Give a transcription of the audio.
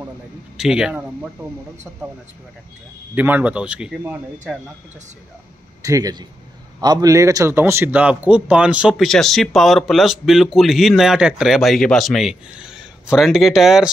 Model है जी। ठीक है। Haryana number, top model, 57 HP का ट्रैक्टर है। डिमांड बताओ इसकी। डिमांड है 4,85,000। ठीक है जी, अब लेकर चलता हूँ सीधा आपको 585 पावर प्लस, बिल्कुल ही नया ट्रैक्टर है भाई के पास में ही। फ्रंट के टायर।